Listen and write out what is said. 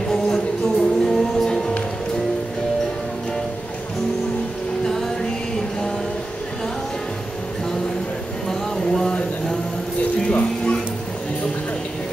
音二人なら構わない。